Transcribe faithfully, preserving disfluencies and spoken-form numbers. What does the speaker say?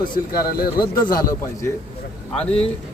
तहसील कार्यालय रद्द झालं पाहिजे आणि.